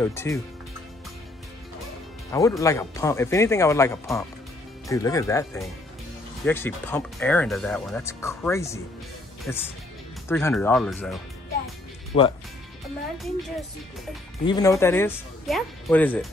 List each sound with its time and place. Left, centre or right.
0.0 s speech: centre
2.3 s speech: centre
12.1 s speech: centre
14.4 s speech: centre